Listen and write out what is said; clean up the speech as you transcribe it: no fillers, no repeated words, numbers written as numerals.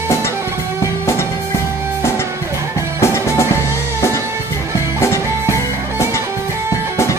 (no speech)